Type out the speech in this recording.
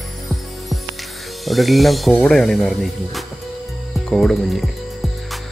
അവിടെ എല്ലാം കോടയാണ് ഈ നിറഞ്ഞിരിക്കുന്നത്, കോട മഞ്ഞ്.